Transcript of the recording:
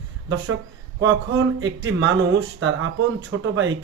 দর্শক, কখন একটি মানুষ তার আপন ছোট ভাই